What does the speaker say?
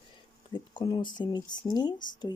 Квітконоси міцні, стоять.